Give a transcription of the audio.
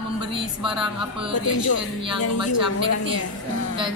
Memberi sebarang apa Petunjuk reaction yang macam you negatif. Orangnya. Dan